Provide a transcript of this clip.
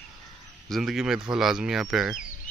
ज़िंदगी में एक दफ़ा लाजमी यहाँ पे आए।